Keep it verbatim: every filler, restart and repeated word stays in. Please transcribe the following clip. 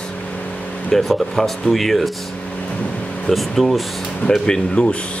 That for the past two years, the stools have been loose.